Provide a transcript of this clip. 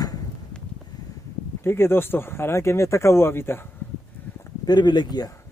ठीक है दोस्तों, हालांकि मैं थका हुआ भी था फिर भी लग गया।